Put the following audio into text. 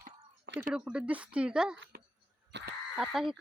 तिकडे कुठे दिसती का आता?